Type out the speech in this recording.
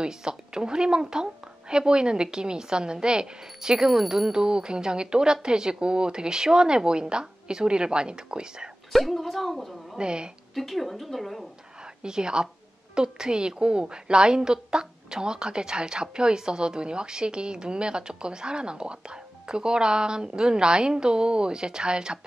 있어. 좀 흐리멍텅 해 보이는 느낌이 있었는데 지금은 눈도 굉장히 또렷해지고 되게 시원해 보인다? 이 소리를 많이 듣고 있어요. 지금도 화장한 거잖아요. 네. 느낌이 완전 달라요. 이게 앞도 트이고 라인도 딱 정확하게 잘 잡혀 있어서 눈이 확실히 눈매가 조금 살아난 것 같아요. 그거랑 눈 라인도 이제 잘 잡혀.